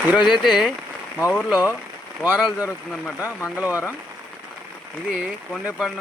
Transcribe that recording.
ఈరోజైతే మా ఊర్లో వారాలు జరుగుతుందన్నమాట, మంగళవారం. ఇది కొండేపట్నం.